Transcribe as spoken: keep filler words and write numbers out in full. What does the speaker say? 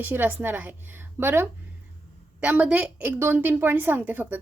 असणार आहे. बरं, त्यामध्ये एक दोन तीन पॉईंट सांगते फक्त.